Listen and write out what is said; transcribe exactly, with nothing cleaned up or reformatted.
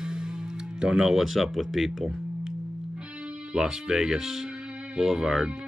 Don't know what's up with people. Las Vegas Boulevard.